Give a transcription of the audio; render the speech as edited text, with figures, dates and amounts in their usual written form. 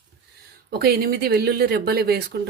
ఒక 8 వెల్లుల్లి రెబ్బలు వేసుకుంటున్నాను.